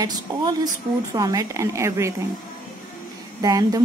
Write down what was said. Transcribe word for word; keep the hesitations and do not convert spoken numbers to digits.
Gets all his food from it and everything. Then the